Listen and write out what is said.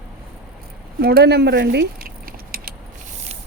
మూడో నెంబర్ అండి.